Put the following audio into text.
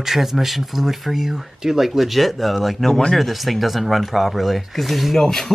Transmission fluid for you. Dude, legit though, no wonder this thing doesn't run properly. Because there's no